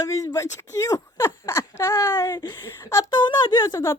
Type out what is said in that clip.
Ненависть батьків. А то вона дивиться, вона.